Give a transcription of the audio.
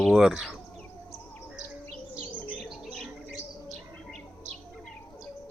वर.